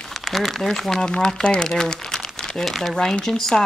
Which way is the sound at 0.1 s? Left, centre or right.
Centre.